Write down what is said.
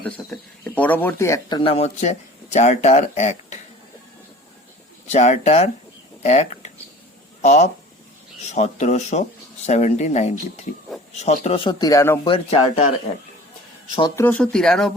সাথে। পরবর্তী একটার নাম হচ্ছে Charter Act, Charter Act of 1793, 1793-এর charter act. 1793।